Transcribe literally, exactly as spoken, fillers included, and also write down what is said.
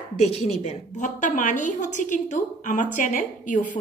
দেখে নেবেন। ভর্তা মানেই হচ্ছে কিন্তু আমার চ্যানেল ইউফো।